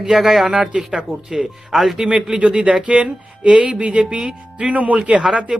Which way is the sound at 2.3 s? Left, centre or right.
Right.